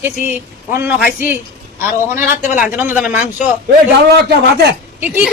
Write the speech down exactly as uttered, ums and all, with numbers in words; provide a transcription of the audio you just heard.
খেয়েছি, অন্ন খাইছি, আর ওখানে রাত্রেবেলা আনছে অন্য দামে মাংস। এই ডালো একটা ভাতে। কি কি?